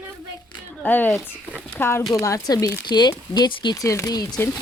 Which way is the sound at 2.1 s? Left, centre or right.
Left.